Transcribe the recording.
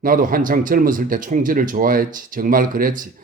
나도 한창 젊었을 때 총질을 좋아했지. 정말 그랬지.